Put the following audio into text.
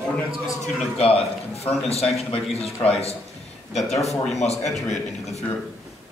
Ordinance instituted of God, confirmed and sanctioned by Jesus Christ, that therefore you must enter it into the fear.